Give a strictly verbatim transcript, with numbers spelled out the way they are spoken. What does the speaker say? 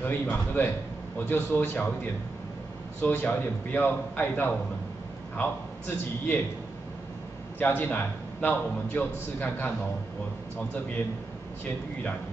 可以嘛？对不对？我就缩小一点，缩小一点，不要碍到我们。好，自己一页加进来，那我们就试看看哦。我从这边先预览。